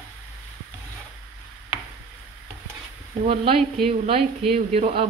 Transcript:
ايوا لايكي ولايكي وديروا.